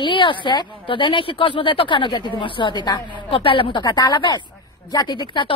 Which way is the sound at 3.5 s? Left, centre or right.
Left.